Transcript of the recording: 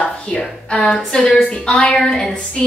Here. So there's the iron and the steam.